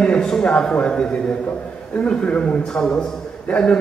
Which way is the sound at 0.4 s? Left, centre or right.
Centre.